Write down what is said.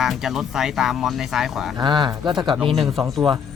างจะลดไซส์ตามมอนในซ้ายขวา ก็เท่ากับมีหนึ่งสองตัว